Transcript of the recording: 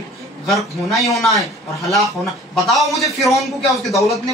गर्क होना ही होना है और हलाक होना। बताओ मुझे, फिरौन को क्या उसकी दौलत ने